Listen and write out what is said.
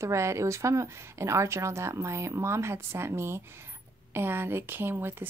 Thread. It was from an art journal that my mom had sent me, and it came with this